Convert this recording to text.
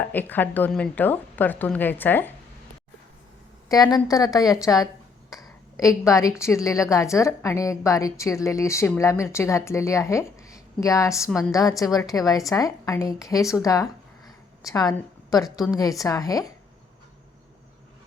एखाद 2 मिनटं परतून घ्यायचं आहे. त्यानंतर आता याच्यात एक बारीक चिरलेलं गाजर आणि एक बारीक चिरलेली शिमला मिरची घातलेली आहे. गॅस मंद आचेवर ठेवायचा आहे आणि हे सुद्धा छान परतून घ्यायचं आहे.